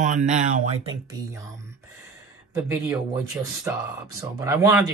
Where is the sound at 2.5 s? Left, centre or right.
Centre.